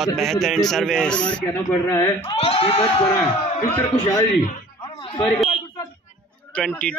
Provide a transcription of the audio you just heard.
बेहतरीन सर्विस। कहना पड़ रहा है, मंच पर है मिस्टर खुशहाल जी। 22।